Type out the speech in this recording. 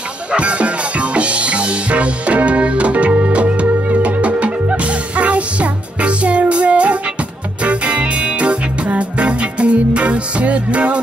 I shot the sheriff, but I didn't shoot no.